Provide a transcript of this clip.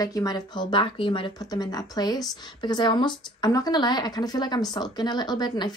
Like you might have pulled back or you might have put them in that place, because I'm not gonna lie, I kind of feel like I'm sulking a little bit, and I